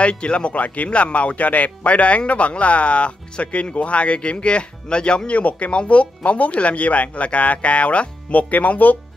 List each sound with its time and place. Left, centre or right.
0.0 s speech: left
5.4 s speech: left